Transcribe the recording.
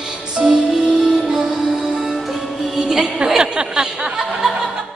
Sinabi. Ay, wait.